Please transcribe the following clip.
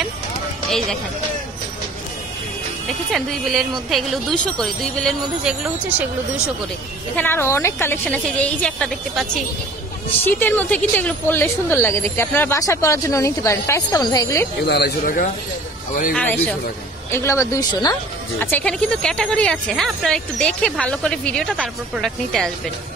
এই দেখেন, দেখেছেন দুই বেলের মধ্যে এগুলো 200 করে। দুই বেলের মধ্যে যেগুলো হচ্ছে সেগুলো 200 করে। এখানে আরো অনেক কালেকশন আছে। এই যে একটা দেখতে পাচ্ছি, শীতের মধ্যে কিন্তু এগুলো পরলে সুন্দর লাগে দেখতে। আপনারা বাসায় পরার জন্য নিতে পারেন। প্রাইস কেমন ভাই এগুলি? এগুলো 250 টাকা, আবার এগুলো 200 টাকা। এগুলো আবার 200 না? আচ্ছা, এখানে কিন্তু ক্যাটাগরি আছে। হ্যাঁ, আপনারা একটু দেখে ভালো করে ভিডিওটা তারপর প্রোডাক্ট নিতে আসবেন।